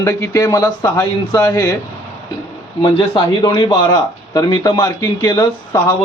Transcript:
किती आहे मला 6 इंच आहे, म्हणजे 6 दोन्ही 12. तर मी इथं मार्किंग केलं 6.